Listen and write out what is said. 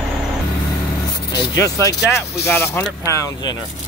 And just like that, we got 100 pounds in her.